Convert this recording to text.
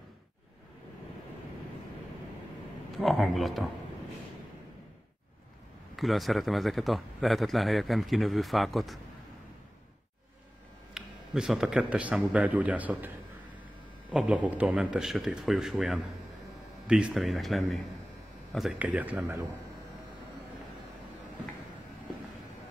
Van hangulata. Külön szeretem ezeket a lehetetlen helyeken kinövő fákat. Viszont a 2-es számú belgyógyászat ablakoktól mentes sötét folyosóján dísznövénynek lenni, az egy kegyetlen meló.